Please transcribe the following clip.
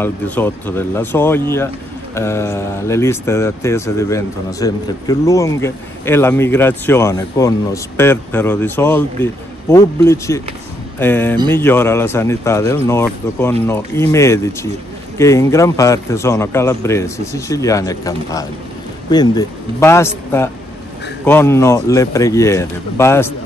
Al di sotto della soglia, le liste d'attesa diventano sempre più lunghe e la migrazione con sperpero di soldi pubblici migliora la sanità del nord con i medici che in gran parte sono calabresi, siciliani e campani. Quindi basta con le preghiere, basta.